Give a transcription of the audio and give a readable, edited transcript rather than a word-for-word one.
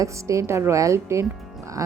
Tent R royal tent.